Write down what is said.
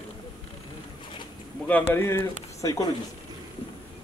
Muganga ari psychologist.